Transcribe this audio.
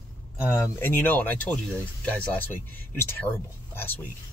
And you know, and I told you guys last week, he was terrible last week.